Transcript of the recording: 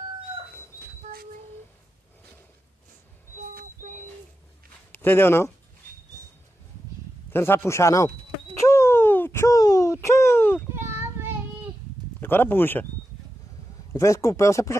Entendeu não? Você não sabe puxar não? Tchu, tchu, tchu. Agora puxa. Em vez de com o pé, você puxa.